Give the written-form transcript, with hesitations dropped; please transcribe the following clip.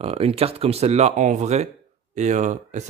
une carte comme celle-là en vrai. Et ça.